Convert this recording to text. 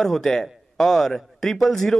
होते हैं और 000।